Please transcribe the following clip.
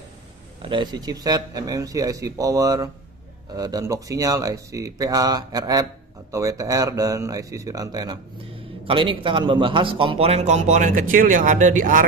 Ada IC chipset, MMC, IC power, dan blok sinyal, IC PA, RF atau WTR, dan IC switch antena. Kali ini kita akan membahas komponen-komponen kecil yang ada di